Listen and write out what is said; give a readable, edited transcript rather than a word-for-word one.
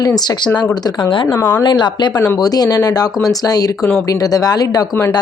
Instruction தான் கொடுத்துருக்காங்க. நம்ம ஆன்லைனில் அப்ளை பண்ணும்போது என்னென்ன டாக்குமெண்ட்ஸ்லாம் இருக்கணும் அப்படின்றத வேலிட் டாக்குமெண்ட்டாக.